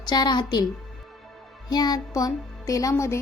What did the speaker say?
राहतील. हे आपण तेलामध्ये.